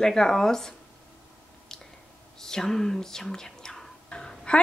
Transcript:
Lecker aus. Yum, yum, yum, yum. Hi.